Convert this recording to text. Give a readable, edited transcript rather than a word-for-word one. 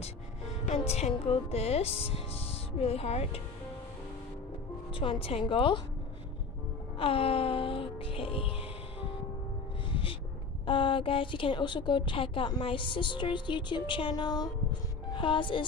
Untangle this. It's really hard to untangle. Okay. Guys, you can also go check out my sister's YouTube channel. Hers is